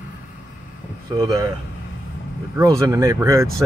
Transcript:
So the girls in the neighborhood say